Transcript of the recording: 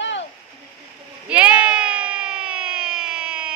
Yay!